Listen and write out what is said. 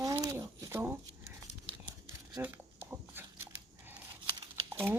여기도 여기를 꾹꾹 잡고.